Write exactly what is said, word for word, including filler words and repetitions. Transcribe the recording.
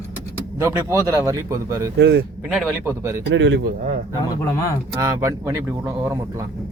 இதோ அப்படி போகுதுல, வழி போகுது பாரு. எது? பின்னாடி வழி போகுது பாரு. பின்னாடி வெளியே போகுதா? நடந்து போலாமா? ஆ, வண்டி வண்டி இப்படி ஓரம் ஓரம் விட்டலாம்.